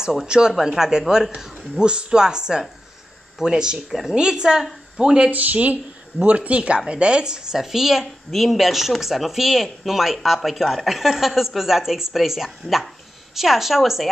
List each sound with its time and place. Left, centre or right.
0.0 s speech: centre
5.3 s speech: right; by 14.1 s centre